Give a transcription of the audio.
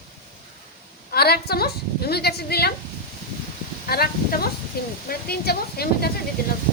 আর 1 চামচ humic acid দিলাম, আর 1 চামচ হিউমিক, মানে 3 চামচ হিউমিক অ্যাসিড দিয়ে দিলাম।